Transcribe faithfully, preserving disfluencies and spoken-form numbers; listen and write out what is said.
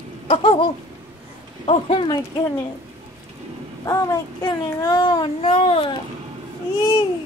Oh, oh my goodness. Oh my goodness. Oh no. Eee.